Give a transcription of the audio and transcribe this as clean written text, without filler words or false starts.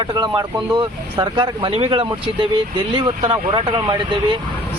ಹೋರಾಟಗಳು ಮಾಡಿಕೊಂಡು ಸರ್ಕಾರಕ್ಕೆ ಮನವಿಗಳ ಮುಟ್ಟಿಸಿದ್ದೇವೆ. ಡೆಲ್ಲಿ ತನಕ ಹೋರಾಟಗಳು ಮಾಡಿದ್ದೇವೆ.